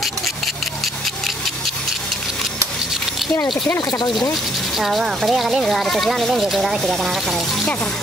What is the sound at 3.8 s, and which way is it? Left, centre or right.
Speech, left.